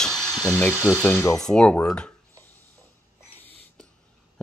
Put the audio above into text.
And make the thing go forward.